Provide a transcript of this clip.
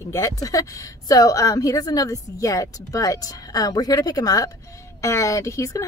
Can get. So he doesn't know this yet, but we're here to pick him up, and he's gonna